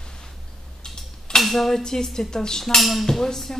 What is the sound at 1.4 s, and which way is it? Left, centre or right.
Speech, centre.